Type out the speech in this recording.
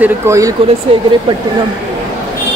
திருக்கோயில், Kulasekarapattinam.